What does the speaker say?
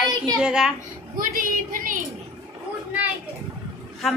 कीजिएगा। Good evening, good night. हम।